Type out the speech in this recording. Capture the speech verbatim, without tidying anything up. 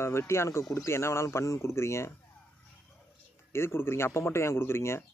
வெட்டியானுக்கு கொடுத்து என்ன வேணாலும் பண்ணுன்னு கொடுக்குறீங்க. எதுக்கு கொடுக்குறீங்க? அப்போ மட்டும் ஏன் கொடுக்குறீங்க?